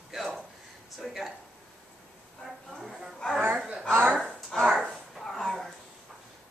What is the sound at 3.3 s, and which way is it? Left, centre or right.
Chuckle, right.